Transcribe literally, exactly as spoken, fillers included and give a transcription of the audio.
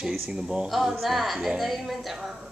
Chasing the ball. Oh, that. I Yeah. thought you meant the.